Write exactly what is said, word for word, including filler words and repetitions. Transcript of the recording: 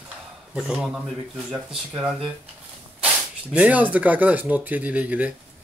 Uzun zamandan beri bekliyoruz. Yaklaşık herhalde işte bir sene- Ne yazdık arkadaş Note yedi ile ilgili?